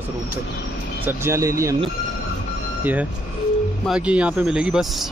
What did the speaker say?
Room पे सब्जियां ले ली हमने, ये है। बाकी यहाँ पे मिलेगी बस।